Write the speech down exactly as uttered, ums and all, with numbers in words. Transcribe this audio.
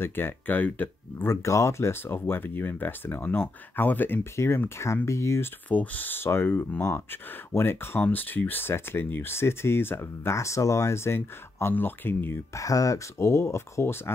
The get-go, regardless of whether you invest in it or not. However, Imperium can be used for so much when it comes to settling new cities, vassalizing, unlocking new perks, or of course,